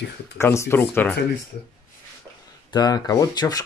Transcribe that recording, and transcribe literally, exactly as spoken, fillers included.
Конструктора. Специалиста. Так, а вот что в